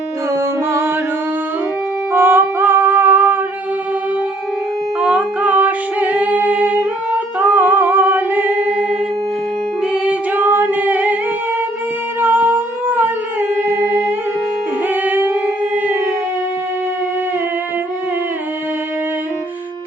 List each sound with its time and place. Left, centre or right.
0.3 s music: right
2.1 s music: right
4.9 s music: centre
5.5 s a capella: centre
7.3 s music: right
10.5 s a capella: right
12.2 s a sound: right
15.0 s music: right